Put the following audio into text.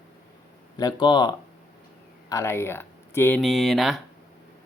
แล้วก็ อะไรอะเจนีนะ